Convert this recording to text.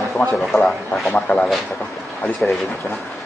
Informazio lokala eta komarkala berantzako, aldizkaria egiten zuena.